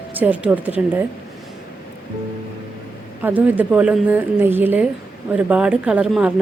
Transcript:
ചേർത്ത് കൊടുത്തിട്ടുണ്ട്. അതും ഇതുപോലെ ഒന്ന് നെയ്യിൽ ഒരുപാട് കളർ മാറുന്ന.